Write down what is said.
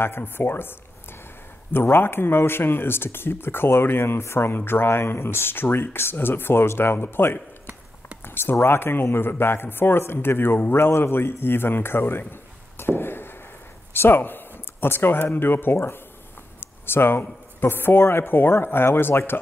Back and forth. The rocking motion is to keep the collodion from drying in streaks as it flows down the plate. So the rocking will move it back and forth and give you a relatively even coating. So let's go ahead and do a pour. So before I pour, I always like to